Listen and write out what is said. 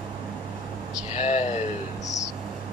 Yes.